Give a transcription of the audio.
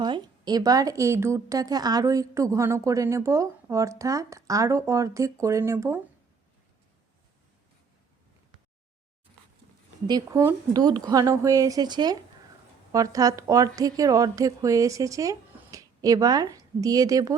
হয়। এবার এই দুধটাকে আরও একটু ঘন করে নেব, অর্থাৎ আরও অর্ধেক করে নেব। দেখুন দুধ ঘন হয়ে এসেছে, অর্থাৎ অর্ধেকের অর্ধেক হয়ে এসেছে। এবার দিয়ে দেব।